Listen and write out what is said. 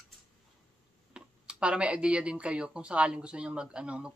Para may idea din kayo kung sakaling gusto niyo.